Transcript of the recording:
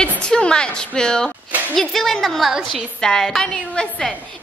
It's too much, boo. You're doing the most, she said. Honey, listen.